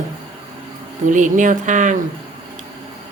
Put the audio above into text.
ตัวเลขแนวทาง